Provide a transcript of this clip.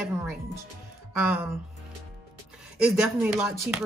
Range. It's definitely a lot cheaper.